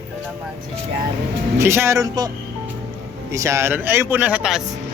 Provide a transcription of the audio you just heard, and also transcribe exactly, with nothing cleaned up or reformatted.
Ito naman si Sharon. Si Sharon po. Si Sharon. Ayun po nasa taas.